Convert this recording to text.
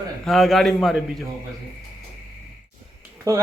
હા, ગાડીમાં મારે બીજો. તો પછી.